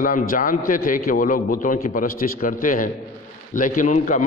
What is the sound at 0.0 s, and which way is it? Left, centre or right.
A man's voice, left.